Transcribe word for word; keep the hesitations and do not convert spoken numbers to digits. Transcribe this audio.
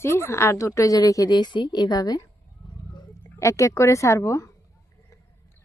আর দুটো যে রেখে দিয়েছি, এইভাবে এক এক করে ছাড়বো।